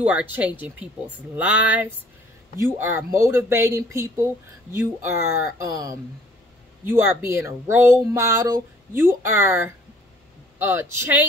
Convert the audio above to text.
You are changing people's lives. You are motivating people. You are being a role model. You are changing.